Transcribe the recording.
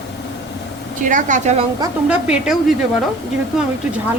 চেরা কাঁচা লঙ্কা তোমরা বেটেও দিতে পারো, যেহেতু আমি একটু ঝাল।